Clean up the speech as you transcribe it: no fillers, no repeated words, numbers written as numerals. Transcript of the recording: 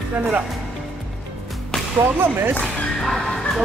Stand it up. Problem is, the